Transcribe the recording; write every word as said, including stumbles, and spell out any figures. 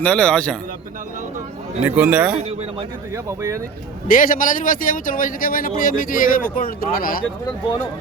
ఉందా లేదా ఆశ నీకుందా? దేశం మళ్ళీ తిరిగి వస్తే ఏమో చలో పోయినప్పుడు ఏం మీకు ఏ ఒక్కడు. ఫోను.